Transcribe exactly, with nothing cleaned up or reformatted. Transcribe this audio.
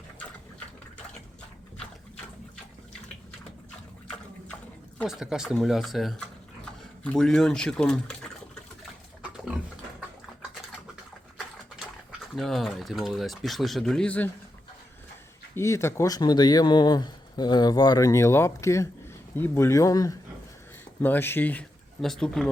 Ось така стимуляція бульйончиком. Ай, ти молодець. Пішли ще до Лізи. І також ми даємо варені лапки і бульйон нашій наступній.